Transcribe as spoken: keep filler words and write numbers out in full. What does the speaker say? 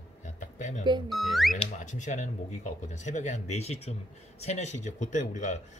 그냥 딱 빼면, 빼면. 예, 왜냐면 아침 시간에는 모기가 없거든요. 새벽에 한 네 시쯤, 세네 시 이제 그때 우리가.